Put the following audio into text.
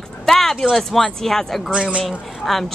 Fabulous once he has a grooming.